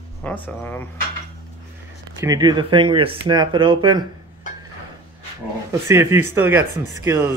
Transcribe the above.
Awesome. Can you do the thing where you snap it open? Oh. Let's see if you still got some skills.